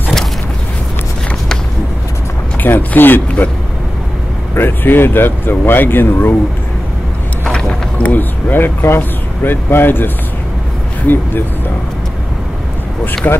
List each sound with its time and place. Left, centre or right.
2.6 s speech: left
4.6 s speech: left
7.5 s a sound: left
8.1 s speech: left
13.2 s speech: left